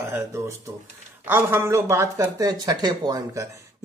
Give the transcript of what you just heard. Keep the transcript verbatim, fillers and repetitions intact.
है दोस्तों। अब हम लोग बात करते हैं छठे पॉइंट का।